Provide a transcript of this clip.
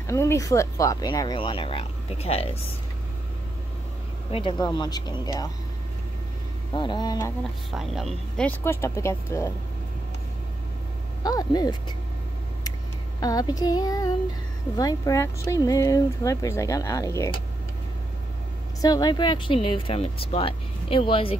I'm gonna be flip-flopping everyone around because where did little Munchkin go? Hold on, I gotta find them. They're squished up against the... Oh, it moved. I'll be damned. Viper actually moved. Viper's like, I'm out of here. So Viper actually moved from its spot. It was